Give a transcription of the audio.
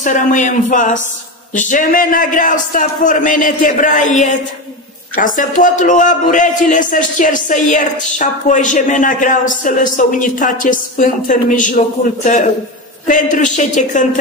Să rămâi în vas. Jemena grau sta formene te braiet, ca să pot lua buretile să-și cer să iert și apoi jemena grau să lăs o unitate sfântă în mijlocul tău. Pentru ce te cântăm.